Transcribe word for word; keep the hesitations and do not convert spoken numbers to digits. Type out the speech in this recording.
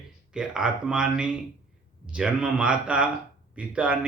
કે આત્માની જન્મ માતા પિતાની.